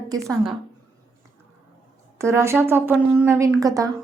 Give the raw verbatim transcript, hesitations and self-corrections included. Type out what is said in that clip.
नक्की सांगा. तर अशाच आपण नवीन कथा.